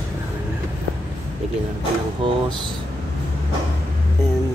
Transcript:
Lagyan natin ng hose. And